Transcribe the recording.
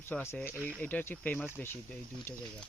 আছে, এটা হচ্ছে ফেমাস বেশি এই দুইটা জায়গা।